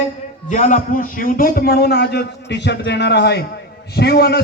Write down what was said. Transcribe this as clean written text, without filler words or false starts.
ज्याला आपण शिवदूत म्हणून आज टी शर्ट देणार आहे. शिव आणि.